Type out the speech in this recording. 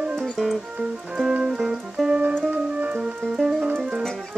(no speech)